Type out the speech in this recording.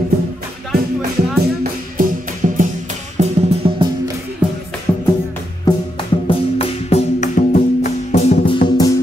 Even daar naartoe en draaien.